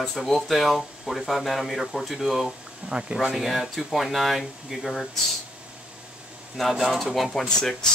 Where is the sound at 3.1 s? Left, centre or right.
Centre.